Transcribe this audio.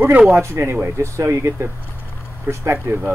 We're going to watch it anyway, just so you get the perspective.